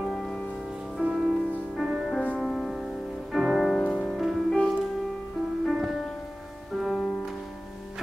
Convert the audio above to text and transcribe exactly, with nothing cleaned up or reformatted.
(no speech)